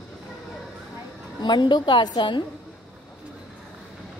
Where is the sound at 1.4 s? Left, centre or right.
Left.